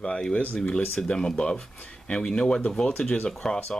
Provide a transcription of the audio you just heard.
Value is. We listed them above, and we know what the voltage is across